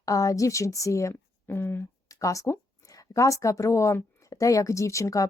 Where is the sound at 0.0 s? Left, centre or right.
Left.